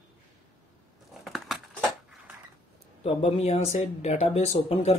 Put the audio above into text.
तो अब हम यहाँ से डेटाबेस ओपन कर।